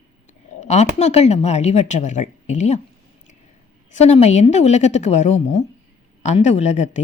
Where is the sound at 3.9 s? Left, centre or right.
Left.